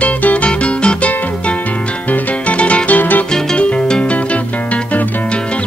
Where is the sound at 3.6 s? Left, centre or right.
Left.